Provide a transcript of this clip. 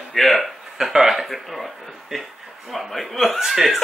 Yeah. All right. All right. All right, mate. Cheers.